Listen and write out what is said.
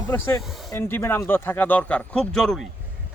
কমপ্লেক্সে অ্যান্টিভেনাম থাকা দরকার, খুব জরুরি।